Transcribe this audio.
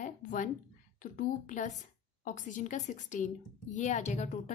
है 1, तो 2 plus oxygen का 16, ये आ जाएगा टोटल।